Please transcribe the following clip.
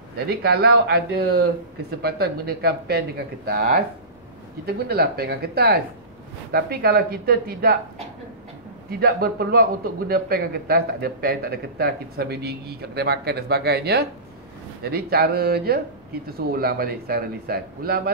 Jadi kalau ada kesempatan menggunakan pen dengan kertas, kita gunalah pen dengan kertas. Tapi kalau kita tidak berpeluang untuk guna pen dengan kertas, tak ada pen, tak ada kertas, kita sambil diri kat kedai makan dan sebagainya. Jadi caranya kita suruh ulang balik secara lisan. Ulang balik.